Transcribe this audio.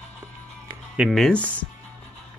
It means.